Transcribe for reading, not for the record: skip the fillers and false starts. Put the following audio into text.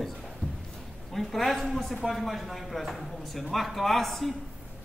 O empréstimo, você pode imaginar o empréstimo como sendo uma classe.